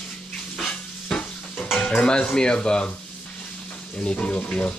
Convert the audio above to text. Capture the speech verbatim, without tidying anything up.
It reminds me of um, in Ethiopia.